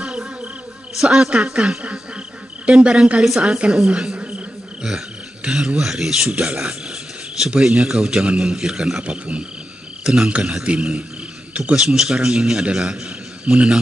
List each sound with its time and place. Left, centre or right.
0.0 s a sound: centre
0.9 s a man's voice: centre
9.0 s frog: centre
10.0 s a man's voice: centre